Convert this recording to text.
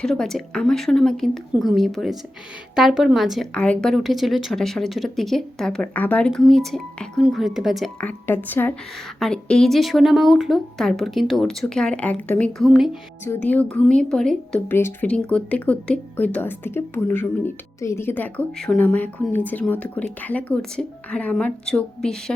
বাজে, আমার সোনামা কিন্তু ঘুমিয়ে পড়েছে। তারপর মাঝে আরেকবার উঠেছিল 6টা 6:30টার দিকে, তারপর আবার ঘুমিয়েছে। এখন ঘড়িতে বাজে 8:04। আর এই যে সোনামা উঠলো, তারপর কিন্তু ওর চোখে আর একদমই ঘুম নেই। যদিও ঘুমিয়ে পড়ে তো ব্রেস্ট ফিডিং করতে করতে ওই 10 থেকে 15 মিনিট। তো এদিকে দেখো সোনামা এখন নিজের মতো করে খেলা করছে, আর আমার চোখ বিশ্বাস।